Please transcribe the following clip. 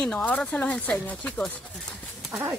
Ahora se los enseño, chicos.